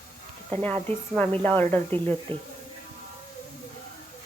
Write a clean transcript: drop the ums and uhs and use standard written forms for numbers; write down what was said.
तर त्याने आधीच मामीला ऑर्डर दिली होती.